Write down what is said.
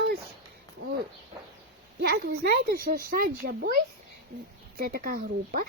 Як ви знаєте, що Saja Boys це така група.